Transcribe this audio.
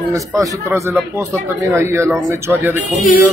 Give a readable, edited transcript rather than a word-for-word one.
Un espacio tras de la posta también, ahí lo han hecho área de comida.